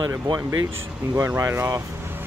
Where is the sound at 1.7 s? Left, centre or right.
Right.